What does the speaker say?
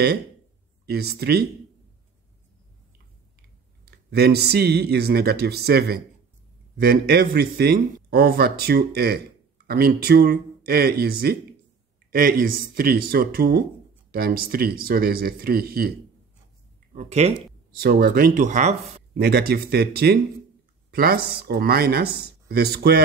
A is 3, then C is negative 7. Then everything over 2a. I mean 2a is, A is 3, so 2 times 3, so there's a 3 here. Okay, so we're going to have negative 13 plus or minus the square.